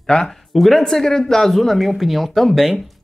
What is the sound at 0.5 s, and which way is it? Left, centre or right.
Speech, centre.